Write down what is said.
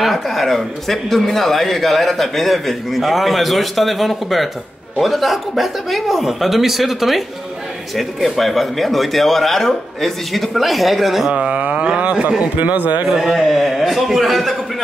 Ah, cara, eu sempre dormi na laje, a galera tá bem, né, velho? Ah, mas hoje tá levando coberta. Ontem eu tava coberta também, mano. Vai dormir cedo também? Cedo o quê, pai? É quase meia-noite. É o horário exigido pela regra, né? Ah, tá cumprindo as regras, né? É. Só o tá cumprindo.